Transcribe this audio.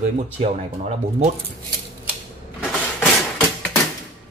Với một chiều này của nó là 41.